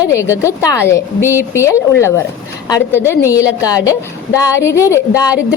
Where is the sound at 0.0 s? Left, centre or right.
Centre.